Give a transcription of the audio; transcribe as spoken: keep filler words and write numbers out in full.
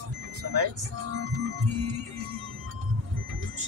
समय।